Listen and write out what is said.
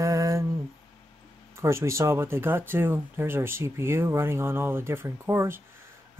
And of course we saw what they got to. There's our CPU running on all the different cores.